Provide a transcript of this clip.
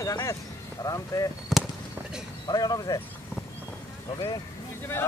Ganesh, aram te. Parai ondo mise. Robi.